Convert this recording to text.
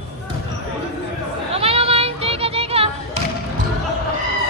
老麦老麦，这个这个。